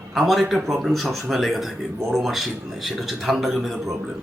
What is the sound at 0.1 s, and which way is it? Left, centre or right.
Speech, centre.